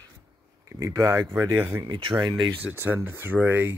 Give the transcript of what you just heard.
Get me bag ready. I think my train leaves at 10 to 3.